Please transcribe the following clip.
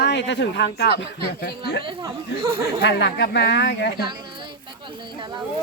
จะถึงทางกลับ หันหลังกลับมาไง ไปก่อนเลยนะเรา